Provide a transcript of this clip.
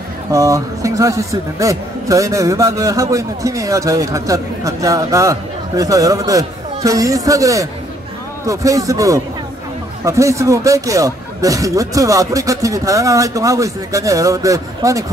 생소하실 수 있는데 저희는 음악을 하고 있는 팀이에요. 저희 각자가. 그래서 여러분들 저희 인스타그램 또 페이스북, 페이스북 뺄게요. 네, 유튜브, 아프리카 TV 다양한 활동하고 있으니까요. 여러분들 많이.